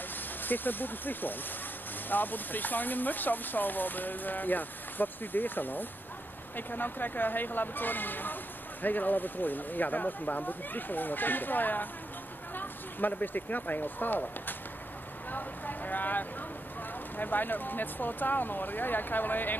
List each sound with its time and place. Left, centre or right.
0.4 s speech: left
15.3 s boat: left
17.2 s speech: left